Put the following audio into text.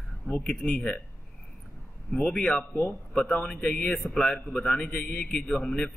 वो कितनी है, वो भी आपको पता होनी चाहिए। सप्लायर को बतानी चाहिए कि जो हमने।